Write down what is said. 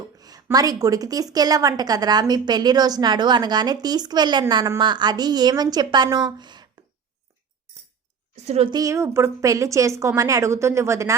మరి గుడికి తీసుకెళ్ళావంట కదరా మీ పెళ్లి రోజు నాడు అనగానే, తీసుకువెళ్ళాను నానమ్మ. అది ఏమని చెప్పాను, శృతి ఇప్పుడు పెళ్లి చేసుకోమని అడుగుతుంది వదిన.